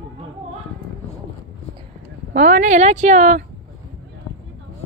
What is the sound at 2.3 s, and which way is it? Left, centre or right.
A woman's voice, right.